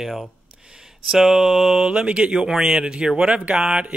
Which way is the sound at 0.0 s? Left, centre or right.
Centre.